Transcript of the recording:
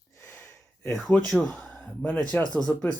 Мене часто записують.